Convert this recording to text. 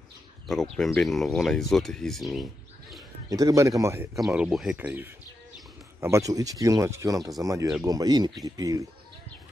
Mpaka pembeni unavyoona hizi zote hizi ni takribani kama robo heka hivi, ambacho hichi kilimo unachokiona mtazamaji wa gomba, hii ni pilipili.